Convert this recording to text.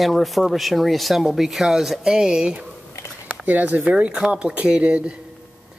And refurbish and reassemble because A, it has a very complicated